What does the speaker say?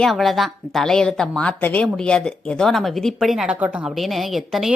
அவ்வளவுதான், தலையெழுத்தை மாத்தவே முடியாது, ஏதோ நம்ம விதிப்படி நடக்கட்டும் அப்படின்னு எத்தனையோ.